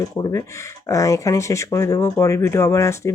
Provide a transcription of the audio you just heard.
করবে। এখানেই শেষ করে দেবো, পরের ভিডিও আবার আসছি।